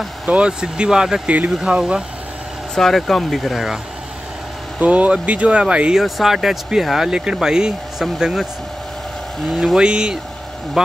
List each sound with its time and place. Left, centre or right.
0.3 s speech: centre
2.7 s speech: centre
4.7 s speech: centre
9.5 s speech: centre